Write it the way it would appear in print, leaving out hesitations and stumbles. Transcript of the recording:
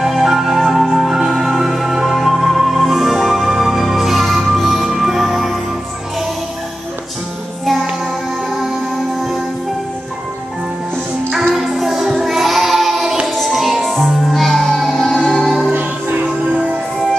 Happy birthday, Jesus. I'm so glad it's Christmas.